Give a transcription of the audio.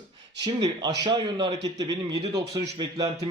Şimdi aşağı yönlü harekette benim 7.93 beklentim.